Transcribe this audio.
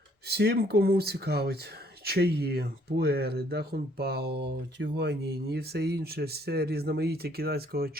Всім, кому цікавить чаї, пуери, дахунпао, тігуанінь і все інше, все різноманіття китайського.